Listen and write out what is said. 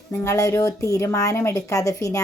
നിങ്ങളൊരു തീരുമാനമെടുക്കാതെ.